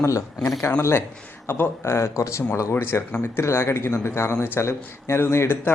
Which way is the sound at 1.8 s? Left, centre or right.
Left.